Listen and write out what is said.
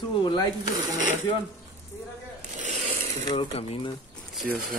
Su like y su recomendación. Sí, gracias. Qué raro camina. Sí, o sea.